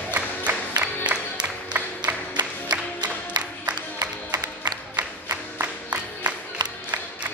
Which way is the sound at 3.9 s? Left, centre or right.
Right.